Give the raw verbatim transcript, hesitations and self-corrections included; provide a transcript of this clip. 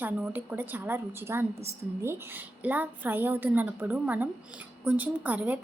నోటికి కూడా చాలా రుచిగా అనిపిస్తుంది. ఇలా ఫ్రై అవుతున్నప్పుడు మనం కొంచెం కరివేపాకు.